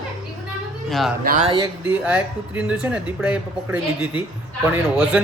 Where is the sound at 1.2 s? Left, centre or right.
Right.